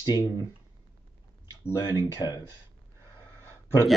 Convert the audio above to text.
Learning curve. Put it that